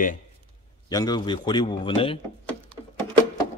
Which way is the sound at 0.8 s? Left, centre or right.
Centre.